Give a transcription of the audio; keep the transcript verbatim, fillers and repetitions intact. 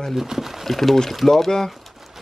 Lidt økologiske blåbær.